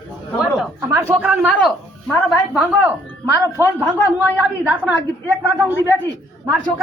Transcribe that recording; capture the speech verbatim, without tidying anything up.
મારા છોકરાને મારો, મારો બાઈક ભાંગો, મારો ફોન ભાંગો. હું અહીં આવી રાતના એક વાગ્યા સુધી બેઠી. મારા છોકરા.